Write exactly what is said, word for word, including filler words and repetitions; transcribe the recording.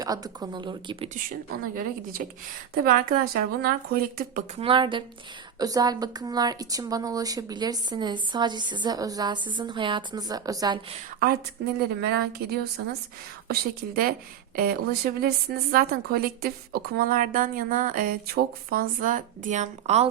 Adı konulur gibi düşün. Ona göre gidecek. Tabii arkadaşlar, bunlar kolektif bakımlardır. Özel bakımlar için bana ulaşabilirsiniz. Sadece size özel, sizin hayatınıza özel. Artık neleri merak ediyorsanız o şekilde e, ulaşabilirsiniz. Zaten kolektif okumalardan yana e, çok fazla D M aldım.